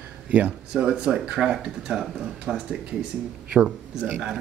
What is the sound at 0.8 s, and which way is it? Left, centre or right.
Speech, centre.